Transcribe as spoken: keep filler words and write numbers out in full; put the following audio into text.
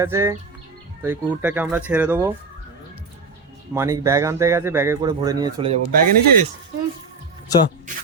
আছে, তো এই কুকুরটাকে আমরা ছেড়ে দেবো। মানিক ব্যাগ আনতে গেছে, ব্যাগে করে ভরে নিয়ে চলে যাবো। ব্যাগে নিয়েছিস? চ।